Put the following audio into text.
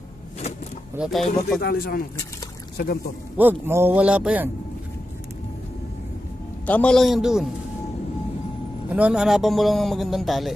Wala tayo ibang pag... Tali sa ano? Sa ganto. Wag, mawawala pa yan. Tama lang yan dun. Ano, hanapan mo lang ng magandang tali.